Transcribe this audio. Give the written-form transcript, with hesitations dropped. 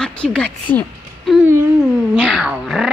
Aqui o gatinho.